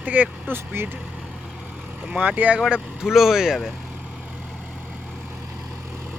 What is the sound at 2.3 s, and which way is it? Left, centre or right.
Speech, right.